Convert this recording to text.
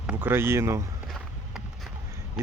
В Україну. І